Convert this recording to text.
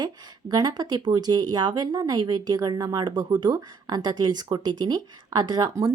ಗಣಪತಿ ಪೂಜೆ ಯಾವೆಲ್ಲ ನೈವೇದ್ಯಗಳನ್ನ ಮಾಡಬಹುದು ಅಂತ ತಿಳಿಸ್ಕೊಟ್ಟಿದ್ದೀನಿ. ಅದರ.